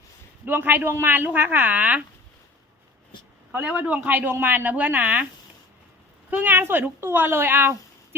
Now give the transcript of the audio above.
ดวงใครดวงมันลูกค้าขา เขาเรียกว่าดวงใครดวงมันนะเพื่อนนะ คืองานสวยทุกตัวเลยเอา